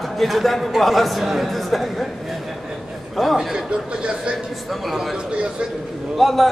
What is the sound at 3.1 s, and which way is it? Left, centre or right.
Speech, centre.